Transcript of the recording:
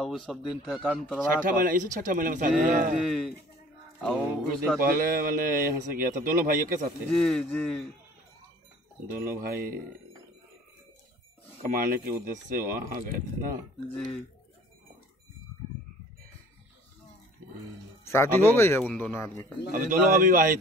वो सब दिन थे कान। छठा महीना, इसी छठा महीना में शादी हुआ। जी। और कुछ दिन पहले मैंने यहाँ से गया था, दोनों भाइयों के साथ थे। जी जी। दोनों भाई कमाने के उद्देश्य से वहाँ गए थे ना। जी। शादी हो गई है उन दोनों आदमी का? अभी दोनों अविवाहित।